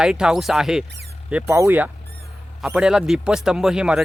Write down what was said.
Light house आहे हे पाहूया आपण. याला दीपस्तंभ ही मराठी.